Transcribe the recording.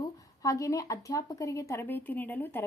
ಹಾಗೆಯೇ ಅಧ್ಯಾಪಕರಿಗೆ ತರಬೇತಿ ನೀಡಲು.